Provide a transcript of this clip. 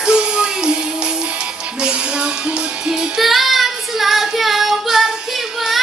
Ku ini merah putih teruslah kau berkibar.